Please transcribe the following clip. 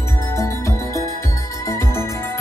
(no speech)